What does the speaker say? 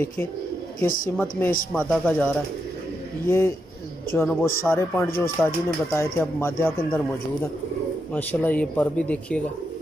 देखिए किस सिमत में इस मादा का जा रहा है। ये जो है ना वो सारे पॉइंट जो उस्ताद जी ने बताए थे अब मादा के अंदर मौजूद हैं माशाल्लाह। ये पर भी देखिएगा।